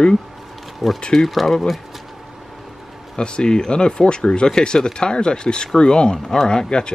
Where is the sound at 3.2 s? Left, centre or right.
Left.